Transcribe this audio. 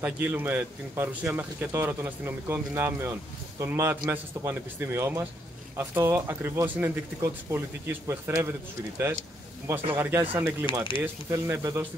Καταγγείλουμε την παρουσία μέχρι και τώρα των αστυνομικών δυνάμεων των ΜΑΤ μέσα στο πανεπιστήμιό μας. Αυτό ακριβώς είναι ενδεικτικό της πολιτικής που εχθρεύεται τους φοιτητές, που μας λογαριάζει σαν εγκληματίες, που θέλει να εμπεδώσει την